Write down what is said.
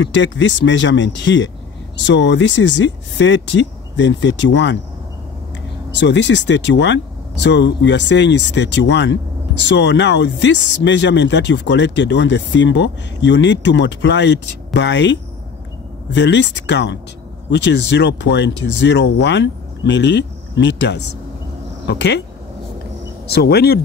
To take this measurement here. So this is 30, then 31. So this is 31. So we are saying it's 31. So now this measurement that you've collected on the thimble, you need to multiply it by the least count, which is 0.01 millimeters. Okay? So when you